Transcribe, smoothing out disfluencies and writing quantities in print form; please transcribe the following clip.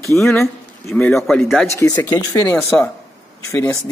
Né? De melhor qualidade, que esse aqui é a diferença, ó. Diferença.